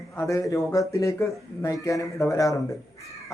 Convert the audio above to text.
അത് രോഗത്തിലേക്ക് നയിക്കാനും ഇടവരാറുണ്ട്.